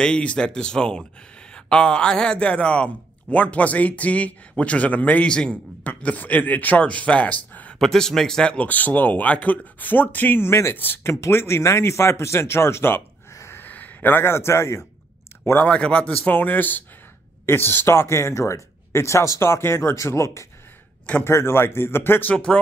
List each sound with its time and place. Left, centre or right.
0.0 s a man's voice: centre
5.3 s speech: centre
5.9 s a man's voice: left
7.8 s speech: centre
8.5 s a man's voice: left
10.5 s speech: left
10.8 s speech: left
11.1 s speech: left
13.3 s a sound: left
13.6 s speech: left
15.6 s a man's voice: left
22.3 s a man's voice: centre